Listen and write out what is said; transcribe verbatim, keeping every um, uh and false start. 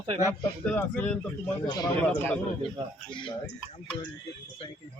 तथ्य असेल तर तुम्हाला ते करावं लागेल.